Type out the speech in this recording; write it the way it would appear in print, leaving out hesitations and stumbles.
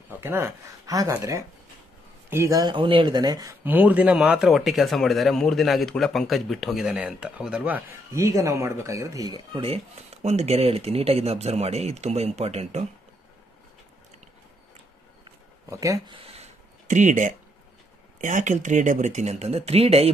ಓಕೆನಾ? ಹಾಗಾದರೆ ಈಗ ಅವನು ಹೇಳಿದ್ದಾನೆ 3 ದಿನ ಮಾತ್ರ ಒಟ್ಟಿಗೆ ಕೆಲಸ ಮಾಡಿದ್ದಾರೆ, 3 ದಿನ ಆಗಿದ್ದು ಕೂಡ ಪಂಕಜ್ ಬಿಟ್ಟು ಹೋಗಿದ್ದಾನೆ ಅಂತ, ಹೌದಲ್ವಾ? ಈಗ ನಾವು ಮಾಡಬೇಕಾಗಿರೋದು ಹೀಗೆ ನೋಡಿ, ಒಂದು ಗೆರೆ ಎಳಿತೀನಿ, ನೀಟಾಗಿ ಇದನ್ನ ಅಬ್ಸರ್ವ್ ಮಾಡಿ, ಇದು ತುಂಬ important. Okay, 3 day ಯಾಕೆ ಇಲ್ಲಿ 3 ಡೇ ಬರಿತೀನಿ ಅಂತಂದರೆ 3 ಡೇ.